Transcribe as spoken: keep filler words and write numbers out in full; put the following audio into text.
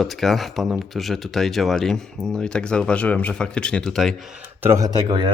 Środka, panom, którzy tutaj działali. No i tak zauważyłem, że faktycznie tutaj trochę tego jest.